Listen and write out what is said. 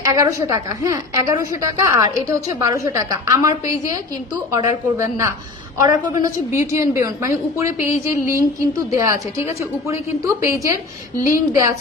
1100 টাকা, হ্যাঁ 1100 টাকা। আর এটা হচ্ছে 1200 টাকা। আমার পেজে কিন্তু অর্ডার করবেন না, অর্ডার করবেন হচ্ছে beauty and beyond, মানে উপরে পেজের লিঙ্ক কিন্তু দেওয়া আছে, ঠিক আছে, উপরে কিন্তু পেজের লিঙ্ক দেওয়া আছে।